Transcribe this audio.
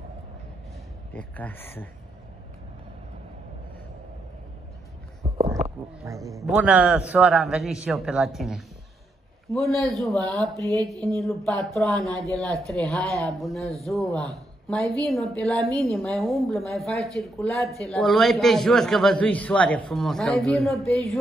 Pe casă. Bună, sora, am venit și eu pe la tine. Bună ziua, prietenii lui patroana de la Strehaia, bună ziua! Mai vino pe la mine, mai umblă, mai faci circulație la O luai pe jos, că văzui soare frumos. Mai vino pe jos.